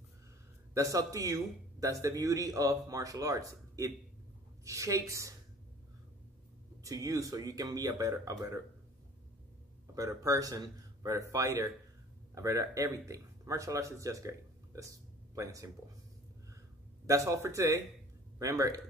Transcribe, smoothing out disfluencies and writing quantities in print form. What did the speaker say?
That's up to you. That's the beauty of martial arts. It shapes to you so you can be a better person, better fighter, a better everything. Martial arts is just great. That's plain and simple. That's all for today. Remember,